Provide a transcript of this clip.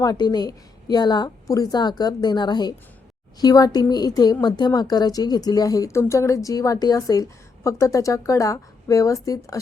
वाटीने याला पुरीचा आकार देणार आहे. ही वाटी मी इथे मध्यम आकाराची घेतलेली आहे. तुमच्याकडे जी वाटी असेल फक्त त्याच्या कडा व्यवस्थित.